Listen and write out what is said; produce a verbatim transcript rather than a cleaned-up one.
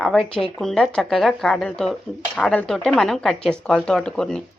Avoid చేయకుండా చక్కగా కాడలతో కాడలతోటే మనం కట్ చేసుకోవాలి తోటకూరని.